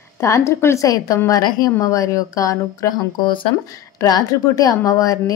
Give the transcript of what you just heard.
తాంత్రికులు సైతం వారాహి అమ్మవారి యొక్క అనుగ్రహం కోసం రాత్రిపూటే అమ్మవారిని